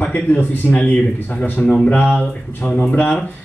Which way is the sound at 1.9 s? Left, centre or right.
Left.